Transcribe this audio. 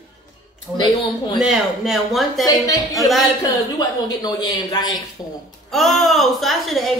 They on point. Now one thing. Say thank you to me because we wasn't gonna get no yams. I asked for them. Oh, so I should have asked.